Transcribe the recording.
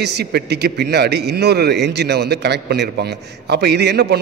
பெட்டிக்கு பின்னாடி இன்னொரு என்ஜினை வந்து கனெக்ட் பண்ணியிருப்பாங்க. அப்போ இது என்ன பண்ணும்?